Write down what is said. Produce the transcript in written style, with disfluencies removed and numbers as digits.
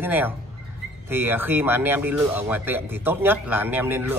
Thế nào? Thì khi mà anh em đi lựa ở ngoài tiệm thì tốt nhất là anh em nên lựa.